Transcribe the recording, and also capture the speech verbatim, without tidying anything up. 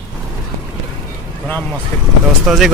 दोस्तों जी।